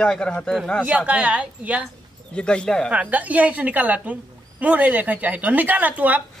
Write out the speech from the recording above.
जाए कर रहता है ना। ये का है? ये गैला है। हाँ, यहीं से निकाला तू, मुँह नहीं देखा चाहे तो निकाला तू आप।